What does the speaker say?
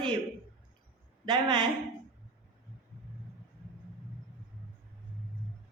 10ได้ไหม